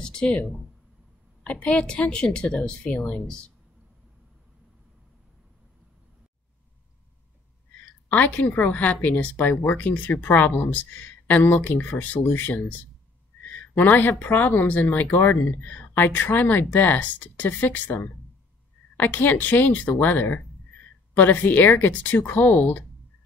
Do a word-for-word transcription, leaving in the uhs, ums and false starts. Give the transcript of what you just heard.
Too. I pay attention to those feelings. I can grow happiness by working through problems and looking for solutions. When I have problems in my garden, I try my best to fix them. I can't change the weather, but if the air gets too cold,